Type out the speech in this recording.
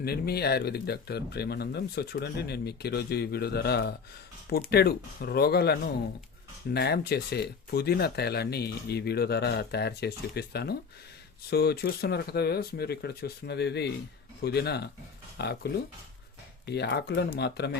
నేను మీ ayurvedic doctor Premanandam. So చూడండి, నేను మీకు ఈరోజు ఈ వీడియో ద్వారా పుట్టెడు రోగాలను నయం చేసే పుదీనా తైలాన్ని ఈ వీడియో ద్వారా తయారు చేసి చూపిస్తాను. సో చూస్తున్నారు కదా వ్యూవర్స్, మీరు ఇక్కడ చూస్తున్నది ఇది పుదీనా ఆకులు. ఈ ఆకులను మాత్రమే.